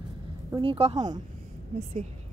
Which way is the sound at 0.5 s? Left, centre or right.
Right.